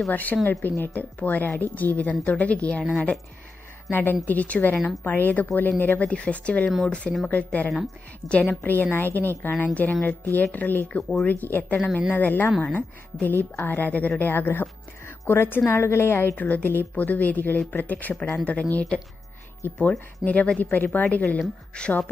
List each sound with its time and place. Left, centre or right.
0.1 s a woman's voice: left
3.9 s a woman's voice: left
6.0 s speech: centre
7.2 s a woman's voice: left
16.3 s speech: left
19.6 s a woman's voice: left
20.2 s a woman's voice: left
21.4 s speech: centre